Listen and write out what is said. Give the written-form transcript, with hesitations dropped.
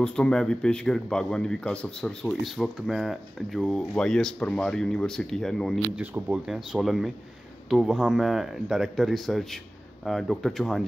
दोस्तों, मैं विपेश गर्ग, बागवानी विकास अफसर। सो इस वक्त मैं जो YS Parmar university है, नोनी जिसको बोलते हैं, सोलन में, तो वहाँ मैं director research doctor Chauhan.